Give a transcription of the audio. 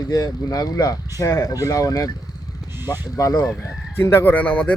যে গুণাগুলা, হ্যাঁ, ওগুলা অনেক ভালো হবে। চিন্তা করেন, আমাদের।